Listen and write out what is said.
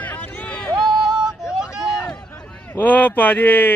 ओ पाजी।